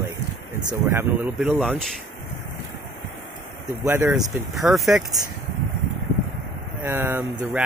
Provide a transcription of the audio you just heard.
And so we're having a little bit of lunch. The weather has been perfect. The